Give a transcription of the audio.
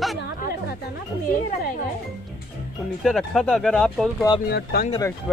यहाँ पे रखा था ना, तो मेरे ही गए। तो नीचे रखा था, अगर आप कहो तो आप यहाँ टांग के बैठ।